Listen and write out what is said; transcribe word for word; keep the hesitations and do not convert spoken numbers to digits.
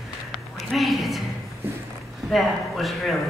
We made it. That was really